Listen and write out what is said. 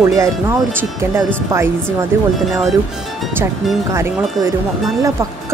പൊളിയായിരുന്നു. ആ ഒരു ചിക്കന്റെ ആ ഒരു സ്പൈസിയും അതേപോലെ തന്നെ ആ ഒരു ചട്നിയും കാര്യങ്ങളൊക്കെ വരുമ്പോൾ നല്ല പക്ക.